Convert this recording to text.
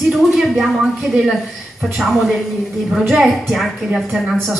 Istituti abbiamo anche facciamo dei progetti anche di alternanza.